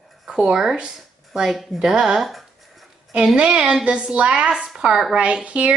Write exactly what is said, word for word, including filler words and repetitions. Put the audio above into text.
Of course, like duh. And then this last part right here.